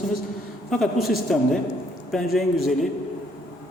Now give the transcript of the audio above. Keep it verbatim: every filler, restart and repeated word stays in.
Fakat bu sistemde bence en güzeli.